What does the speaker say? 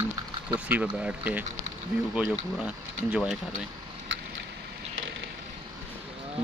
कुर्सी पर बैठ के व्यू को जो पूरा इंजॉय कर रहे हैं।